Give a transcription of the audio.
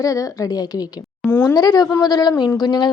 അവരത് റെഡിയാക്കി വെക്കും. 3.5 രൂപ മുതലുള്ള മീൻകുഞ്ഞുങ്ങൾ.